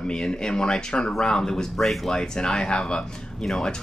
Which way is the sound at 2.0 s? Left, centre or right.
Centre.